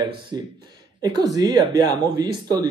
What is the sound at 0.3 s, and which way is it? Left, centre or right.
Speech, centre.